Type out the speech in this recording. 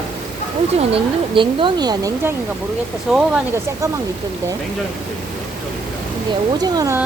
오징어 냉동이야 냉장인가 모르겠다. 저 가니까 새까만 게 있던데. 냉장에 있어요. 근데 오징어는.